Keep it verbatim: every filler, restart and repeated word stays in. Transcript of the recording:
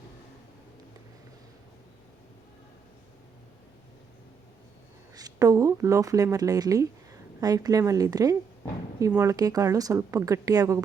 Stove low ಫ್ಲೇಮಲ್ಲೇ ಇರಲಿ. High ಫ್ಲೇಮಲ್ಲಿದ್ದರೆ ಈ ಮೊಳಕೆ ಕಾಳು ಸ್ವಲ್ಪ ಗಟ್ಟಿಯಾಗೋಗಿ.